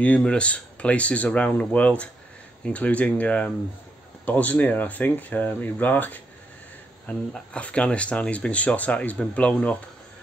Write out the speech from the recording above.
Numerous places around the world, including Bosnia, I think, Iraq and Afghanistan. He's been shot at, he's been blown up.